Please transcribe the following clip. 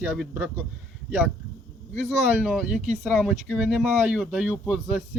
Я як візуально якісь рамочки винимаю, даю под засів.